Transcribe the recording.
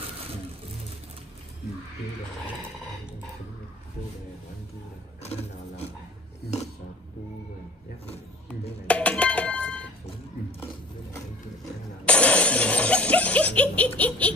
Ừ. Tiêu đề anh súng này, tiêu đề của anh ghi là ALL. Satu nhắc này, cái này là súng. Tiêu đề anh ghi là ALL.